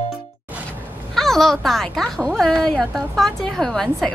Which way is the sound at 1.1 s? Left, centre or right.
Centre.